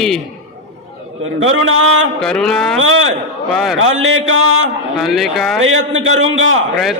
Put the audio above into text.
करुणा पर डालने का प्रयत्न करूंगा।